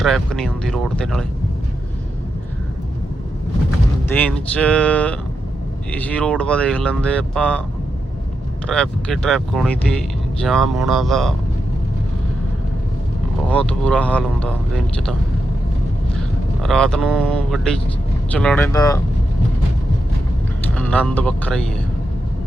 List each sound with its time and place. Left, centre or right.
0.0 s speech: centre
4.1 s speech: centre
8.6 s speech: centre
13.5 s speech: centre
16.6 s speech: centre
20.7 s speech: centre